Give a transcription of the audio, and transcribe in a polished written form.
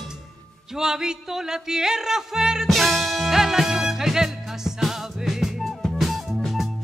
Yo habito la tierra fértil de la yuca y del casabe.